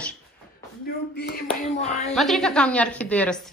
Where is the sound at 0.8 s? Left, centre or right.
Left.